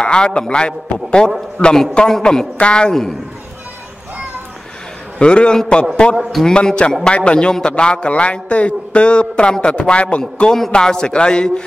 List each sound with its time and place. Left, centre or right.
0.0 s a man's voice: centre
2.5 s a man's voice: left
5.2 s a man's voice: centre